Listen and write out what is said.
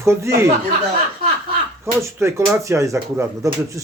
Wchodzi. Chodź, tutaj kolacja jest akurat. No dobrze.